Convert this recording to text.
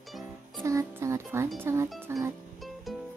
Sangat-sangat fun, sangat-sangat.